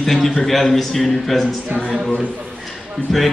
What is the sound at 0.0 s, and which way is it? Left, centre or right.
A man's voice, centre.